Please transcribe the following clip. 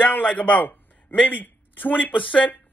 Down like about maybe 20%.